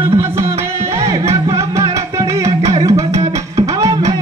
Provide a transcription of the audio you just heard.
கருப்பசாமி. மரத்தடிய கருப்பசாமி அவன்.